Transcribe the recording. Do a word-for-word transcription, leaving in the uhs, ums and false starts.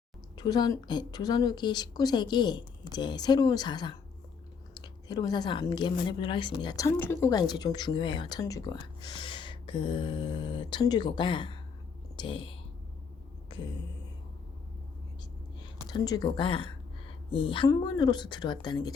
조선, 네, 조선 후기 십구 세기 이제 새로운 사상, 새로운 사상 암기 한번 해보도록 하겠습니다. 천주교가 이제 좀 중요해요. 천주교가. 그 천주교가 이제 그 천주교가 이 학문으로서 들어왔다는 게.